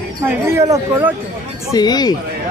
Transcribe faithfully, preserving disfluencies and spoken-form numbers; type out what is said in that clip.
Maicillo Los Colochos. Sí.